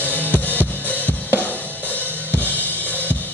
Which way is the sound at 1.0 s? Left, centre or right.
Left.